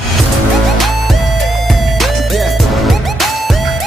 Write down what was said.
(no speech)